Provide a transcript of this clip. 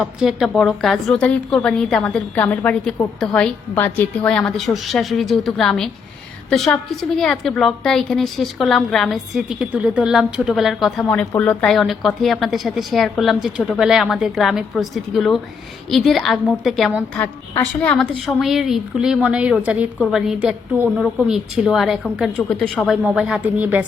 সবচেয়ে একটা বড় কাজ। রোজার ঈদ, কোরবানি ঈদ আমাদের গ্রামের বাড়িতে করতে হয় বা যেতে হয়, আমাদের শ্বশুর শাশুড়ি যেহেতু গ্রামে। তো সব কিছু মিলিয়ে আজকে ব্লগটা এখানে শেষ করলাম। গ্রামের স্মৃতিকে তুলে ধরলাম, ছোটবেলার কথা মনে পড়লো, তাই অনেক কথাই আপনাদের সাথে শেয়ার করলাম যে ছোটবেলায় আমাদের গ্রামের পরিস্থিতিগুলো ঈদের আগ মুহূর্তে কেমন থাক। আসলে আমাদের সময়ের ঈদগুলি মনে হয় রোজার ঈদ, কোরবানি ঈদ একটু অন্যরকম ঈদ ছিল। আর এখনকার যুগে তো সবাই মোবাইল হাতে নিয়ে ব্যস্ত।